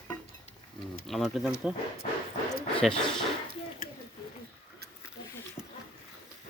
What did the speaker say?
আমার একটু দেন তো। শেষ।